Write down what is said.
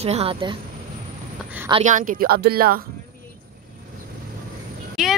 में हाथ है। आर्यन कहती हूँ, अब्दुल्ला। ये।